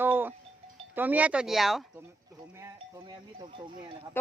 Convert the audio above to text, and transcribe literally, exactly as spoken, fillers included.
ตัวตัวเมียตัวเดียว ตัวตัวแม่ตัวแม่มีตัวตัวแม่นะครับ